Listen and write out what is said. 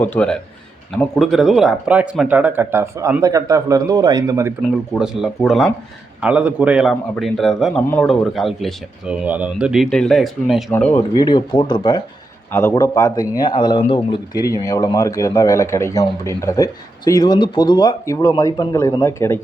ஒத்து வராது. நம்ம கொடுக்குறது ஒரு அப்ராக்சிமேட்டான கட் ஆஃப். அந்த கட் ஆஃப்லேருந்து ஒரு 5 மதிப்பெண்கள் கூடலாம் அல்லது குறையலாம் அப்படின்றது தான் நம்மளோட ஒரு கால்குலேஷன். ஸோ அதை வந்து டீட்டெயில்டாக எக்ஸ்ப்ளனேஷனோட ஒரு வீடியோ போட்டிருப்பேன், அதை கூட பார்த்துங்க. அதில் வந்து உங்களுக்கு தெரியும் எவ்வளோ மார்க் இருந்தால் வேலை கிடைக்கும் அப்படின்றது. ஸோ இது வந்து பொதுவாக இவ்வளோ மதிப்பெண்கள் இருந்தால் கிடைக்கும்.